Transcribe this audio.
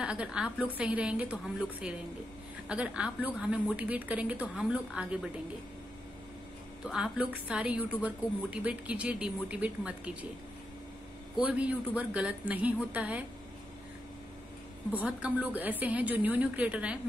अगर आप लोग सही रहेंगे तो हम लोग सही रहेंगे, अगर आप लोग हमें मोटिवेट करेंगे तो हम लोग आगे बढ़ेंगे। तो आप लोग सारे यूट्यूबर को मोटिवेट कीजिए, डिमोटिवेट मत कीजिए। कोई भी यूट्यूबर गलत नहीं होता है। बहुत कम लोग ऐसे हैं जो new new creator हैं।